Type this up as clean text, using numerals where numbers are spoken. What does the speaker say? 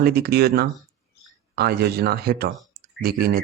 દીકરી યોજના. આ યોજના હેઠળ દીકરીને